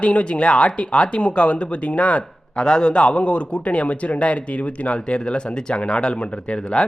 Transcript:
பார்த்தீங்கன்னு வச்சுங்களேன், அதிமுக வந்து பார்த்தீங்கன்னா, அதாவது வந்து அவங்க ஒரு கூட்டணி அமைச்சு 2024 தேர்தலை சந்திச்சாங்க, நாடாளுமன்ற தேர்தலை.